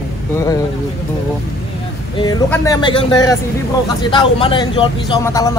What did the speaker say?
Lu kan yang megang daerah sini, bro. Kasih tahu mana yang jual pisau sama talenan.